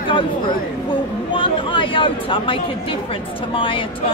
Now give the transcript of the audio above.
Go through, will one iota make a difference to my